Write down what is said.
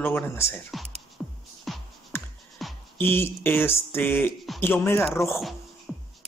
Logran hacer. Y Omega Rojo.